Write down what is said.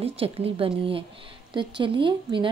चकली बनी है। तो चलिए बिना।